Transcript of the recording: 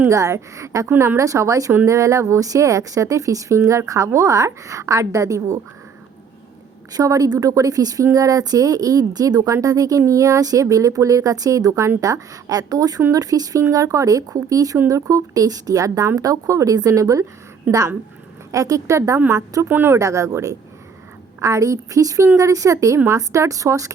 Finger. এখন আমরা সবাই সন্ধেবেলা বসে একসাথে ফিশ ফিঙ্গার খাবো আর আড্ডা দিব। সবারই দুটো করে ফিশ ফিঙ্গার আছে। এই যে দোকানটা থেকে নিয়ে আসে, বেলেপোলের কাছে এই দোকানটা, এত সুন্দর ফিশ ফিঙ্গার করে, খুবই সুন্দর, খুব টেস্টি, আর দামটাও খুব রিজনেবল দাম। এক একটার দাম মাত্র 15 টাকা করে। আর এই ফিশ ফিঙ্গারের সাথে মাস্টার্ড সস।